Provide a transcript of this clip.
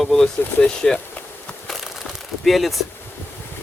Сподобалося це ще пелець.